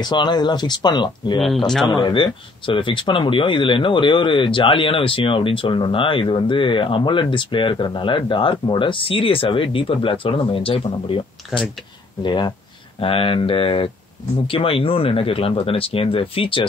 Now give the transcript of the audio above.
So ஆனால் இதெல்லாம் fix பண்ணலாம் இல்லையா, கஷ்டம் கிடையாது. ஸோ இதை ஃபிக்ஸ் பண்ண முடியும். இதுல என்ன ஒரே ஒரு ஜாலியான விஷயம் அப்படின்னு சொல்லணும்னா, இது வந்து அமோலெட் டிஸ்பிளேயா இருக்கிறதுனால டார்க் மோட சீரியஸாவே டீப்பர் பிளாக்ஸோட நம்ம என்ஜாய் பண்ண முடியும். கரெக்ட் இல்லையா? அண்ட் முக்கியமா இன்னொன்னு என்ன கேட்கலான்னு பார்த்தோன்னு வச்சுக்கோங்க, இந்த ஃபீச்சர்ஸ்.